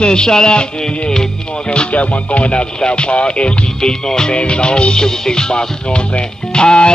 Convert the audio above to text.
Shout out. Yeah, you know what I'm saying? We got one going out to South Park, SBB, you know what I'm saying? And the whole 666 box, you know what I'm saying? Alright.